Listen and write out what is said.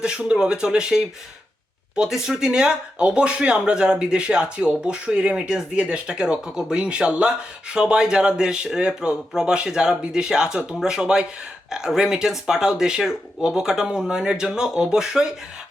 সুন্দরভাবে চলে সেই প্রতিশ্রুতি নেওয়া। অবশ্যই আমরা যারা বিদেশে আছি অবশ্যই রেমিটেন্স দিয়ে দেশটাকে রক্ষা করবো ইনশাল্লাহ। সবাই যারা দেশ প্রবাসে, যারা বিদেশে আছো, তোমরা সবাই রেমিটেন্স পাঠাও দেশের অবকাঠামো উন্নয়নের জন্য অবশ্যই।